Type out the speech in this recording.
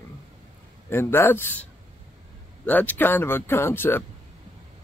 And that's kind of a concept.